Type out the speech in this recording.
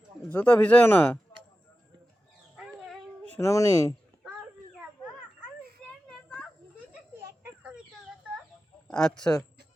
জুতা ভিজাও না সোনামণি। আচ্ছা।